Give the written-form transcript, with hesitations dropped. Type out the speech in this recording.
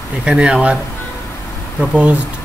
এখানে আমার প্রপোজড।